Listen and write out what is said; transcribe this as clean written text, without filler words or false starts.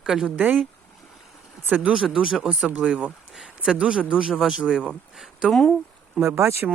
Людей це дуже-дуже особливо, це дуже-дуже важливо. Тому ми бачимо.